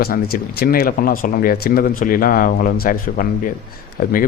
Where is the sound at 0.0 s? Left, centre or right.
Left.